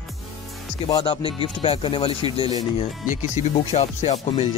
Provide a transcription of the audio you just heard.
इसके बाद आपने गिफ्ट पैक करने वाली शीट ले लेनी है। ये किसी भी बुक शॉप से आपको मिल जाए।